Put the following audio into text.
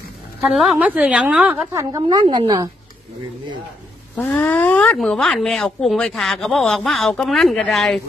ท่านรองมาซื้อหยังเนาะก็ท่านกำนันนั่นน่ะ ฟาดเมื่อวานแม่เอากุ้งไว้ทาก็บ่ออกมาเอากำนันก็ได้